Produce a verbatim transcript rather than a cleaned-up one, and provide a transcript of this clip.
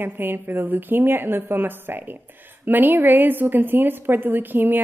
Campaign for the Leukemia and Lymphoma Society. Money raised will continue to support the Leukemia.